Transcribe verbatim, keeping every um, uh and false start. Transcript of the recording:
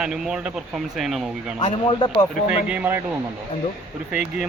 അനുമോളുടെ പെർഫോമൻസ് എങ്ങനെ നോക്കി കാണുന്നത്? അനുമോളുടെ ഒരു ഫേക്ക് പെർഫോമൻസ് ഗെയിമറായിട്ട് തോന്നുന്നുണ്ടോ? എന്തോ? ഒരു ഫേക്ക്.